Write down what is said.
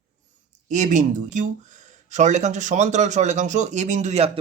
এ বিন্দু, কিউ সরলরেখাংশের সমান্তরাল সরলরেখাংশ এ বিন্দু দিয়ে আঁকতে।